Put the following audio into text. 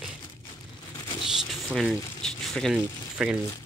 Just friggin', friggin', friggin'.